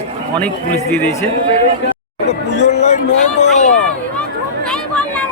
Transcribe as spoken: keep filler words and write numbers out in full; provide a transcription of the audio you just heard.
অনেক পুলিশ দিয়ে দিয়েছে। পুজোর লাইন নয় তো।